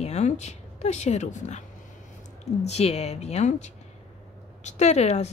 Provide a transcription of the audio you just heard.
To się równa 9, 4 razy.